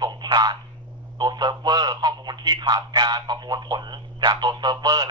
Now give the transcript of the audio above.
ส่งผ่าน ตัวเซิร์ฟเวอร์ข้อมูลที่ผ่านการประมวลผลจากตัวเซิร์ฟเวอร์